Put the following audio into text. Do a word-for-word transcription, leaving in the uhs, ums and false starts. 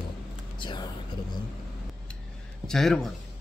자, 그러면 자, 여러분.